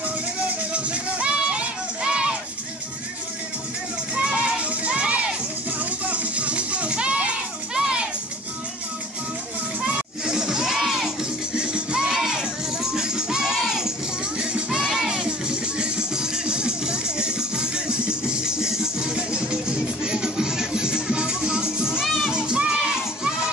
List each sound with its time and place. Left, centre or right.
0.5 s music: centre
4.1 s music: centre
9.8 s children playing: centre
10.8 s music: centre
11.5 s music: centre
22.0 s music: centre
22.3 s crowd: centre